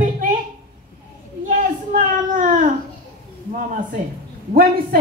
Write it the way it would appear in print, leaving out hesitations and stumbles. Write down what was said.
Pickney? Yes, Mama. Mama seh, weh mi seh?